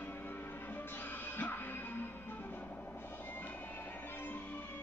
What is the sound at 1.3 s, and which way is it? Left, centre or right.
Music, left.